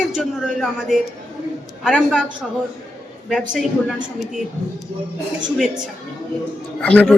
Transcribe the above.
জন্য রইল আমাদের আরামবাগ শহর ব্যবসায়ী কল্যাণ সমিতির শুভেচ্ছা। আপনার।